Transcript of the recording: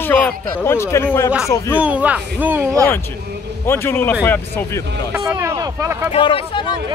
Onde que ele foi absolvido? Lula, Lula. Onde? Onde o Lula foi absolvido, brother? Fala com a minha mão, fala com a minha mão.